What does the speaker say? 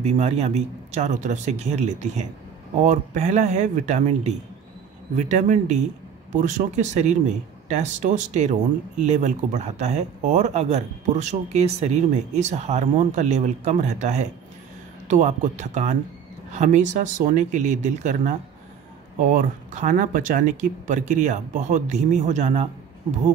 बीमारियां भी चारों तरफ से घेर लेती हैं। और पहला है vitamin D. Vitamin D पुरुषों के शरीर में टेस्टोस्टेरोन लेवल को बढ़ाता है और अगर पुरुषों के शरीर में इस हार्मोन का लेवल कम रहता है तो आपको थकान, हमेशा सोने के लिए दिल करना और खाना पचाने की प्रक्रिया बहुत धीमी हो जाना, भूख।